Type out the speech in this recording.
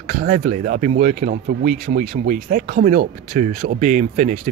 Cleverley that I've been working on for weeks and weeks and weeks, they're coming up to sort of being finished.